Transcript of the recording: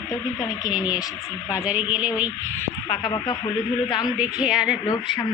তো কিন্তু আমি কিনে নিয়ে এসেছি। বাজারে গেলে ওই পাকা পাকা হলুদ হলুদ আম দেখে আর লোভ সামলাতে।